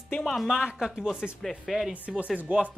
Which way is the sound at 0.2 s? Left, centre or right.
Centre.